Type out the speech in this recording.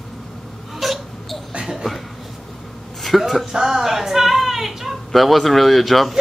Go Ty! Go Ty! Jump! That wasn't really a jump.